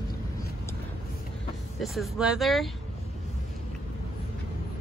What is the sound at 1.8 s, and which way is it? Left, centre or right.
Speech, centre.